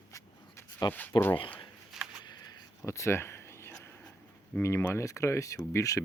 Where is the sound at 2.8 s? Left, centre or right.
Left.